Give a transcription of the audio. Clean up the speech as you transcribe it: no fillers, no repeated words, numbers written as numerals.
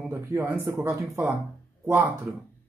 Aqui, ó, antes de eu colocar, eu tenho que falar 4.